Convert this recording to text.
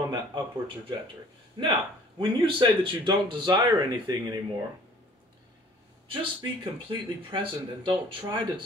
On that upward trajectory. Now, when you say that you don't desire anything anymore, just be completely present and don't try to